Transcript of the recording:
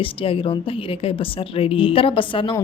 ಟೇಸ್ಟಿಯಾಗಿರುವಂಥ ಹೀರೆಕಾಯಿ ಬಸ್ಸಾರು ರೆಡಿ. ಈ ಥರ ಬಸ್ಸಾರನ್ನ.